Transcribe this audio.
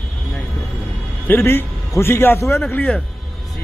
नहीं। फिर भी खुशी के आंसू है, नकली है?